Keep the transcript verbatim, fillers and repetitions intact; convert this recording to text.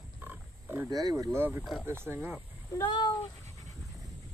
Your daddy would love to cut this thing up. No.